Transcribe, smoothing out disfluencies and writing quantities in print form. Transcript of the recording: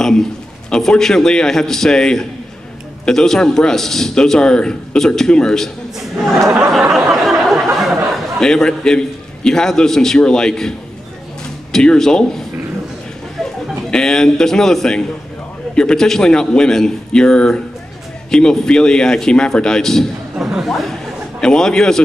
Unfortunately, I have to say that those aren't breasts. Those are tumors. If you had those since you were like 2 years old. And there's another thing. You're potentially not women. You're hemophiliac hermaphrodites. And one of you has a